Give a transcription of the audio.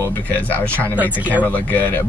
Because I was trying to make the camera look good.